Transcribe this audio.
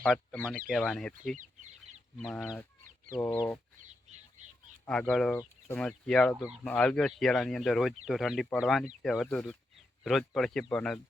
વાત તમને કહેવાની હતી. તો આગળ તમારે શિયાળો તો આવી ગયો. શિયાળાની અંદર રોજ તો ઠંડી પડવાની જ છે. હવે તો રોજ પડશે, પણ.